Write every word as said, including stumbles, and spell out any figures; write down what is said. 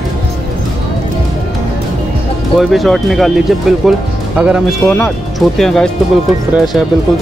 कोई भी शर्ट निकाल लीजिए, बिल्कुल अगर हम इसको ना छूते हैं गाइस तो बिल्कुल फ्रेश है, बिल्कुल।